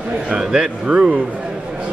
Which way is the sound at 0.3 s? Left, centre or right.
Centre.